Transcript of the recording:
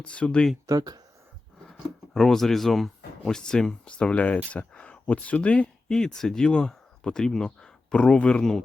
Сюди, так, розрізом ось цим вставляється от сюди, і це діло потрібно провернути.